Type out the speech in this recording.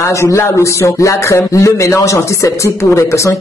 La lotion, la crème, le mélange antiseptique pour les personnes.